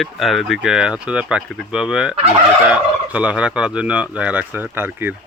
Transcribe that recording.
আর এদিকে হচ্ছে যে প্রাকৃতিকভাবে মুরগিটা চলাফেরা করার জন্য জায়গা রাখছে টার্কির।